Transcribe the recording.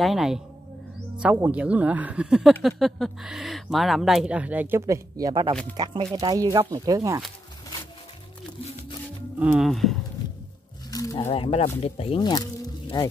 Trái này xấu còn dữ nữa. Mà nằm đây, đây chút đi. Giờ bắt đầu mình cắt mấy cái trái dưới gốc này trước nha. Rồi bạn bắt đầu mình đi tiễn nha. Đây.